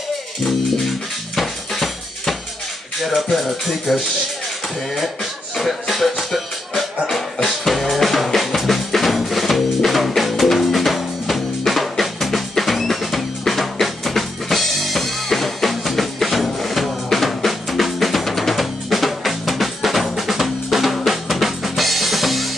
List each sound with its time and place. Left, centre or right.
0.5 s music: centre
4.9 s speech: centre
7.1 s music: centre